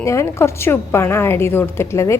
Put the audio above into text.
ഞാൻ കുറച്ച് ഉപ്പാണ് ആഡ് ചെയ്ത് കൊടുത്തിട്ടുള്ളത്.